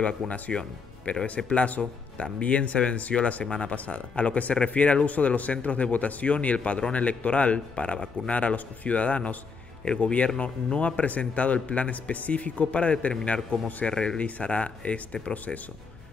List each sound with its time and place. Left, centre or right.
0.0 s speech: left
1.2 s speech: left
13.8 s speech: left
14.2 s speech: left
15.3 s speech: left